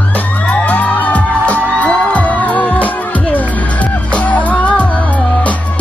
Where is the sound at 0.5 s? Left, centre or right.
Left.